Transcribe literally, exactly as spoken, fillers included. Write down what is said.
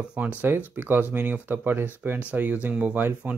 Font size because many of the participants are using mobile phone.